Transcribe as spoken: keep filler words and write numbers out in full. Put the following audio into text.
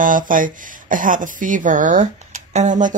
I, I have a fever. And I'm like,